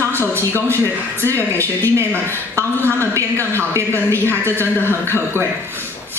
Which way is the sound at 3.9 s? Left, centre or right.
Left.